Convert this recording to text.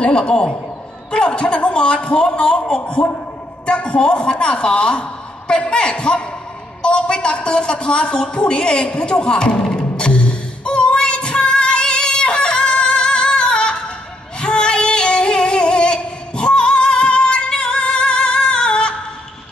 แล้วล่ะก็ กระหม่อมฉันอนุมานพร้อมน้ององคตจะขอขันอาสาเป็นแม่ทัพ ออกไปตักเตือนศรัทธาศูนย์ผู้นี้เองพระเจ้าค่ะ อวยไทย ให้ พร